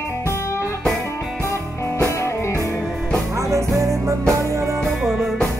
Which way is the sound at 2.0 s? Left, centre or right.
Left.